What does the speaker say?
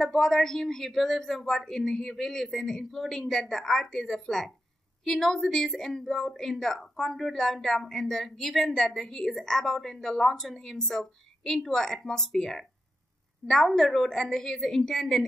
Bother him, he believes in what in he believes in, including that the earth is a flat. He knows this in about in the Condor Dam and the given that he is about in the launch on himself into an atmosphere. Down the road, and he is intended.